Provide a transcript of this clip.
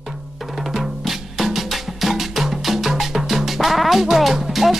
Ay, güey, es.